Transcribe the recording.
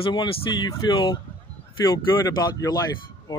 Doesn't want to see you feel good about your life.